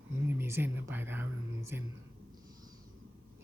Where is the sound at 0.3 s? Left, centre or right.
Centre.